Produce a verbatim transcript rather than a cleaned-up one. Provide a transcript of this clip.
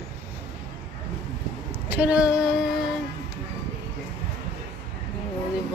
Tcharan! Oh, diba?